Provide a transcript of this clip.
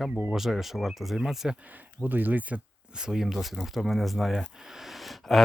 Бо вважаю, що варто займатися, буду ділитися своїм досвідом. Хто мене знає.